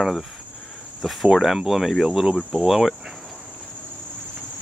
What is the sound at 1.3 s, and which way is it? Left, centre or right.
Speech, centre.